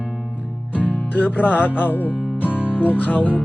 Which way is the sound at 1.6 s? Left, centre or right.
Left.